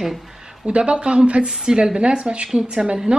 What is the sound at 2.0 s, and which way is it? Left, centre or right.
Speech, right.